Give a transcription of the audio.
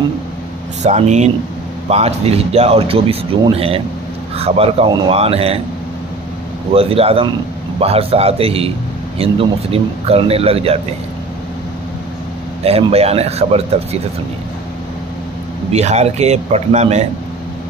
सामीन, 5 ज़िलहिज्जा और 24 जून है। ख़बर का उन्वान है, वज़ीर आज़म बाहर से आते ही हिंदू मुस्लिम करने लग जाते हैं। अहम बयान है, ख़बर तफसील से सुनिए। बिहार के पटना में।